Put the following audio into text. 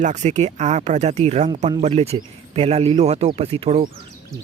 લાગશે કે આ પ્રજાતિ રંગ પણ બદલે છે. પહેલાં લીલો હતો, પછી થોડો.